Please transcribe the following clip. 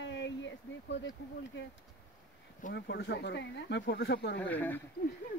ये देखो देखो बोल के। वो मैं फोटोशॉप करूँ, मैं फोटोशॉप करूँगा।